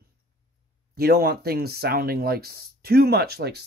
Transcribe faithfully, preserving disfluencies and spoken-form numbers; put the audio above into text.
You don't want things sounding like too much like